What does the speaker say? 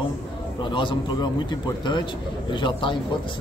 Para nós é um programa muito importante, ele já está em quantas